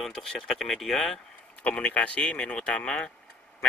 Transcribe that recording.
Untuk shortcut media, komunikasi, menu utama,